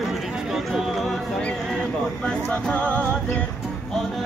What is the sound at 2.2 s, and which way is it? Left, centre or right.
Speech, centre.